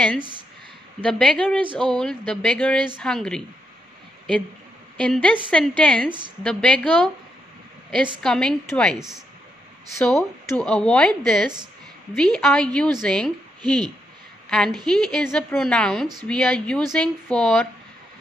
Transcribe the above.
The beggar is old, the beggar is hungry. In this sentence, the beggar is coming twice. So, to avoid this, we are using he, and he is a pronoun we are using for